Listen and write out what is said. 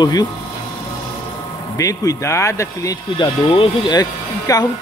Viu? Bem cuidada, cliente cuidadoso. É carro.